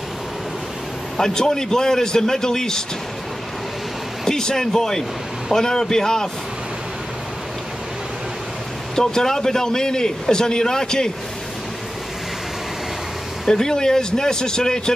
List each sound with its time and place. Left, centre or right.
1.1 s a man's voice: centre
4.2 s a man's voice: centre
8.9 s a man's voice: centre
13.5 s a man's voice: centre